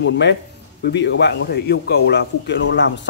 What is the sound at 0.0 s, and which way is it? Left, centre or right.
Speech, left.